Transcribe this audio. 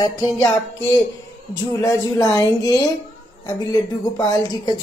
बैठेंगे, आपके झूला झुलाएंगे। अभी लड्डू गोपाल जी का।